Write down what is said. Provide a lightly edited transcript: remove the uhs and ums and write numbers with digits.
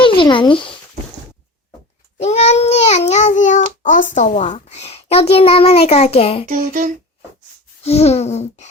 얘기나니? 싱언니 안녕하세요. 어서와. 여기 나만의 가게. 두둔.